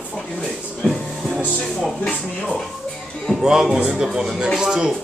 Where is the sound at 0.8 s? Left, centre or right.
Left.